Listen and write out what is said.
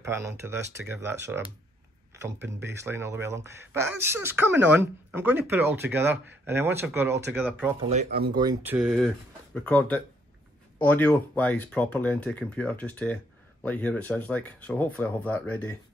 Pattern onto this to give that sort of thumping bass line all the way along. But it's coming on. I'm going to put it all together, and then once I've got it all together properly, I'm going to record it audio wise properly into the computer just to let you hear what it sounds like. So hopefully I'll have that ready.